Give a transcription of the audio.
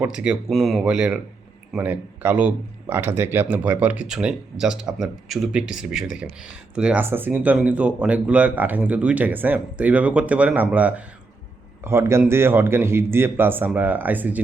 পর থেকে কোনো মোবাইলের মানে কালো আঠা দেখলে আপনার ভয় পাওয়ার কিচ্ছু নেই, জাস্ট আপনার শুধু প্র্যাকটিসের বিষয় দেখেন। তো দেখেন আস্তে আস্তে কিন্তু আমি কিন্তু অনেকগুলো আঠা কিন্তু দুইটা গেছে। হ্যাঁ, তো এইভাবে করতে পারেন। আমরা হটগান দিয়ে, hot gun hit দিয়ে প্লাস আমরা আইসিজি।